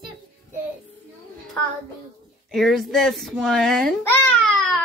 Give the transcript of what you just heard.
Here's this one.